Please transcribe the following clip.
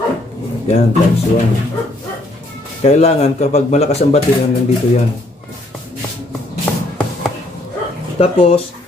Yan, times 1. Kailangan kapag malakas ang battery hanggang dito yan. Tapos,